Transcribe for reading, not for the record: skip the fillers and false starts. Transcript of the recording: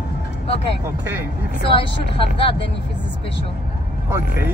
Okay. Okay. So I should have that then if it's a special. Okay.